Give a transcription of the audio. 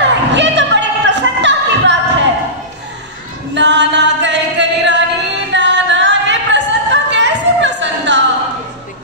ये तो बड़ी प्रसन्नता की बात है। ना ना कैकेयी रानी, ना ना, ये प्रसन्नता कैसे प्रसन्नता?